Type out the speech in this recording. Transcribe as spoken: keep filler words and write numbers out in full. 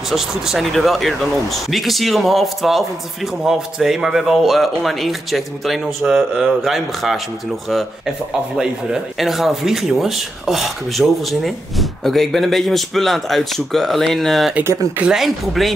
Dus als het goed is zijn die er wel eerder dan ons. Niek is hier om half twaalf, want we vliegen om half twee. Maar we hebben al uh, online ingecheckt. We moeten alleen onze uh, ruimbagage moeten nog uh, even afleveren. En dan gaan we vliegen, jongens. Oh, ik heb er zoveel zin in. Oké, ik ben een beetje mijn spullen aan het uitzoeken. Alleen, uh, ik heb een klein probleem.